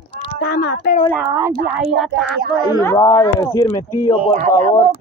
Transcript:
Cama, pero la Angie ahí la taco. Y va a decirme, tío, por favor.